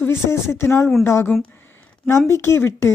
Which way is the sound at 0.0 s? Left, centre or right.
Left.